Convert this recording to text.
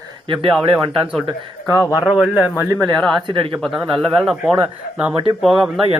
எப்படி அவளே வந்துட்டான்னு சொல்லிட்டு. அக்கா வர்ற வழியில மல்லி மேலே யாரோ ஆசிட் அடிக்க பார்த்தாங்க, நல்ல வேளை நான் போனேன், நான் மட்டும் போகாம இருந்தா.